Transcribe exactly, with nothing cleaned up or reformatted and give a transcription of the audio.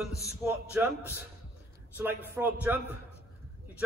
Squat jumps. So like a frog jump, you jump.